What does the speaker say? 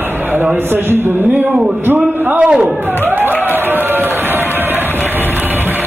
Alors il s'agit de Neo Jun Ao.